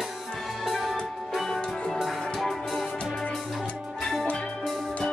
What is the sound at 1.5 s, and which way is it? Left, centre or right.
Music, centre.